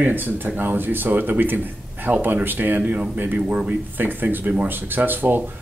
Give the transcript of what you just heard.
In technology so that we can help understand, maybe where we think things will be more successful.